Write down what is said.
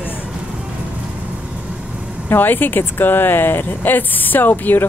No, I think it's good. It's so beautiful.